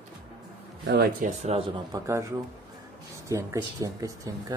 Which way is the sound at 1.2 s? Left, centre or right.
Right.